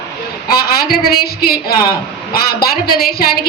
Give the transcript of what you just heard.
ఆంధ్రప్రదేశ్కి, భారతదేశానికి.